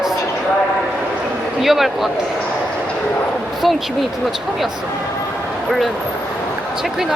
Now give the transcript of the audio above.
위험할 것 같아. 무서운 기분이 든 건 처음이었어. 얼른 체크인.